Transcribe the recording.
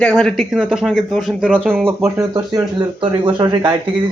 Tick চিহ্ন উত্তর, সংক্ষিপ্ত প্রশ্ন উত্তর, রচনামূলক প্রশ্নের উত্তর, সৃজনশীলের উত্তর, এগুলো সরাসরি গাইড থেকে।